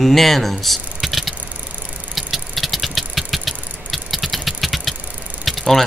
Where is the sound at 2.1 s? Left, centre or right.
Centre.